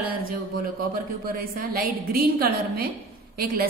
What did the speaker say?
जो बोलो कॉपर के ऊपर ऐसा light green colour में एक।